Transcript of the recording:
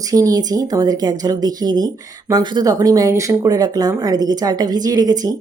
গুছিয়ে নিয়েছি, তোমাদেরকে এক ঝলক দেখিয়ে দিই। মাংস তো তখনই ম্যারিনেশন করে রাখলাম, আর এদিকে চালটা ভিজিয়ে রেখেছি।